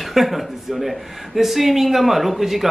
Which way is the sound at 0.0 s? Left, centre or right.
Centre.